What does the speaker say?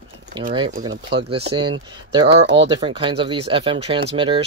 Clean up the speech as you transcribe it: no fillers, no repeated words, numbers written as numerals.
All right, we're gonna plug this in. There are all different kinds of these FM transmitters.